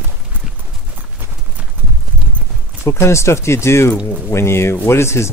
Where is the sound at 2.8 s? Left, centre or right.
Left.